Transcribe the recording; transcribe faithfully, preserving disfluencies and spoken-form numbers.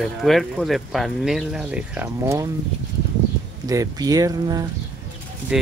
De puerco, de panela, de jamón, de pierna.